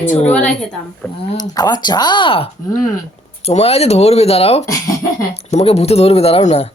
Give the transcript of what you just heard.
ছোটবেলায় খেতাম। আবার চা? তোমার আজ ধরবে, দাঁড়াও, তোমাকে ভূতে ধরবে, দাঁড়াও না।